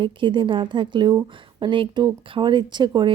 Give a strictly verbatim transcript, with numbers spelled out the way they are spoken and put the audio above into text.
খিদে না থাকলেও মানে একটু খাওয়ার ইচ্ছে করে।